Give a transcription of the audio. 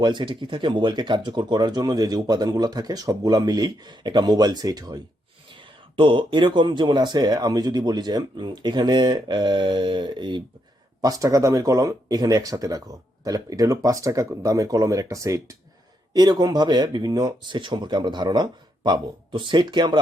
Mobile সেটে কি থাকে? মোবাইলকে কার্যকর করার জন্য যে যে উপাদানগুলো থাকে সবগুলা মিলেই একটা মোবাইল সেট হয়। তো এরকম যেমন আছে, আমি যদি বলি যে এখানে এই 5 টাকা দামের কলম এখানে একসাথে রাখো, তাহলে এটা হলো 5 টাকা দামের কলমের একটা সেট। এরকমভাবে বিভিন্ন সেট সম্পর্কে আমরা ধারণা পাবো। তো সেটকে আমরা